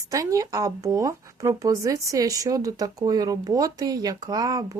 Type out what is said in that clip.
Або пропозиція щодо такої роботи, яка